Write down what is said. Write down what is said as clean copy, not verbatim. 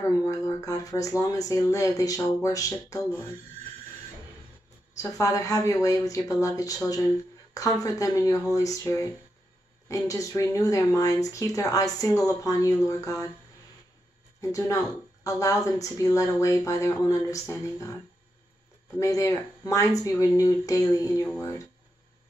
Forevermore, Lord God, for as long as they live, they shall worship the Lord. So, Father, have your way with your beloved children. Comfort them in your Holy Spirit and just renew their minds. Keep their eyes single upon you, Lord God, and do not allow them to be led away by their own understanding, God. But may their minds be renewed daily in your word.